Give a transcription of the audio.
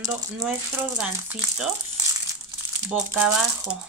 Nuestros gansitos boca abajo.